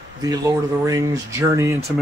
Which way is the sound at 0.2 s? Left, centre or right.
Centre.